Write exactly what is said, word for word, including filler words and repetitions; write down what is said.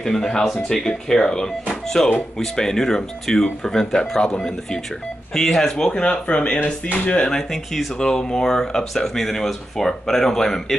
Them in their house and take good care of them. So we spay and neuter them to prevent that problem in the future. He has woken up from anesthesia, and I think he's a little more upset with me than he was before, but I don't blame him. If